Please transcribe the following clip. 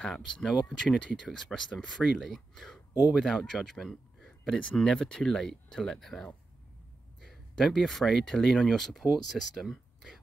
Perhaps no opportunity to express them freely or without judgment, but it's never too late to let them out. Don't be afraid to lean on your support system.